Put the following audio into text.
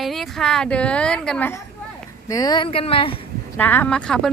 นี่ค่ะเดินกันมา เดินกันมาตามมาค่ะเ